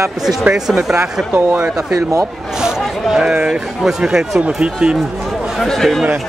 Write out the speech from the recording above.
Es ist besser, wir brechen hier den Film ab. Ich muss mich jetzt um ein Fitim kümmern.